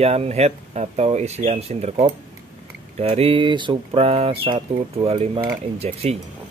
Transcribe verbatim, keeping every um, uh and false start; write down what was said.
Isian head atau isian sinderkop dari Supra seratus dua puluh lima injeksi.